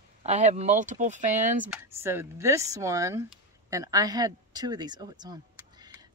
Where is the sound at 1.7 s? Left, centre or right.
Centre.